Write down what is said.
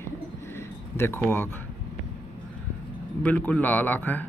देखो आँख बिल्कुल लाल आँख है।